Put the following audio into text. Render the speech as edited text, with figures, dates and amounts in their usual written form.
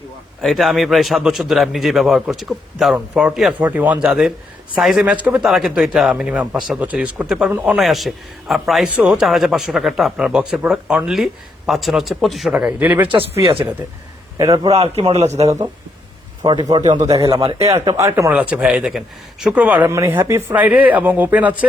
এটা আমি প্রায় 7 বছর ধরে আমি নিজেই ব্যবহার করছি, খুব দারুণ। 40 আর 41 যাদের সাইজে ম্যাচ করবে তারা কিন্তু এটা মিনিমাম 5-7 বছর ইউজ করতে পারবেন অনায়াসে। আর প্রাইসও 4500 টাকাটা আপনার বক্সের প্রোডাক্ট অনলি পাচ্ছেন হচ্ছে 2500 টাকায়, delivery charge free আছে এটাতে। এটার পর আর কি মডেল আছে দেখো তো, 40 41 তো দেখাইলাম। আর এই আরেকটা মডেল আছে ভাই, এই দেখেন। শুক্রবার মানে হ্যাপি ফ্রাইডে এবং ওপেন আছে।